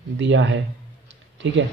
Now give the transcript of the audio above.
दिया है, ठीक है।